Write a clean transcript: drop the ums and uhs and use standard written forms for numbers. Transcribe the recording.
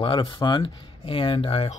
Lot of fun, and I